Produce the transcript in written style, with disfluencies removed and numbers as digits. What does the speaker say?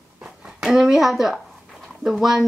And then we have the one